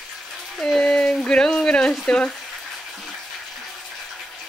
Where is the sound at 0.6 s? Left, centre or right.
Centre.